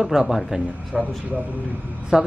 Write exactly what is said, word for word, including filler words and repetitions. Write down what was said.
Berapa harganya? seratus lima puluh ribu.